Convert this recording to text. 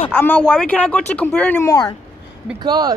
I'm why we cannot go to computer anymore? Because.